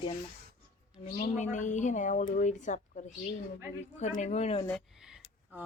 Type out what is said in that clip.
અને મમ્મીને એ છે ને ઓલી ઓઈડ સાફ કરે છે, એને બધી ખરને ગણ્યો ને.